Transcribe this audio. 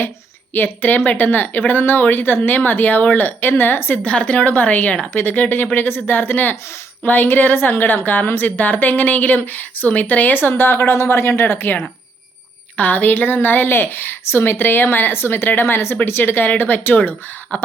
എത്രയും പെട്ടെന്ന് ഇവിടെ നിന്ന് ഒഴിഞ്ഞു തന്നേ മതിയാവുള്ളൂ എന്ന് സിദ്ധാർത്ഥിനോട് പറയുകയാണ്. അപ്പോൾ ഇത് കേട്ടുകഴിഞ്ഞപ്പോഴേക്ക് സിദ്ധാർത്ഥിന് ഭയങ്കരേറെ സങ്കടം. കാരണം സിദ്ധാർത്ഥ എങ്ങനെയെങ്കിലും സുമിത്രയെ സ്വന്തമാക്കണമെന്ന് പറഞ്ഞുകൊണ്ട് കിടക്കുകയാണ്. ആ വീട്ടിൽ നിന്നാലല്ലേ സുമിത്രയുടെ മനസ്സ് പിടിച്ചെടുക്കാനായിട്ട് പറ്റുള്ളൂ. അപ്പം.